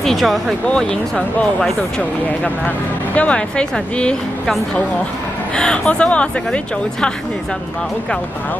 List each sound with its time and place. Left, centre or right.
0.0 s speech: centre
2.0 s speech: centre
5.6 s speech: centre